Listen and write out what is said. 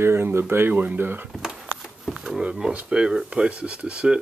Here in the bay window, one of the most favorite places to sit.